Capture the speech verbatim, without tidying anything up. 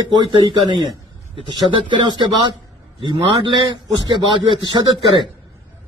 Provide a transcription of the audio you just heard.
कोई तरीका नहीं है कि तशद्दुद करें, उसके बाद रिमांड लें, उसके बाद जो है तशद्दुद करें।